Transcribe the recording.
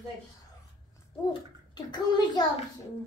Oh, çıkamayacağım şimdi.